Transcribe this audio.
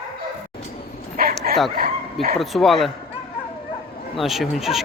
Так, відпрацювали наші гончачки.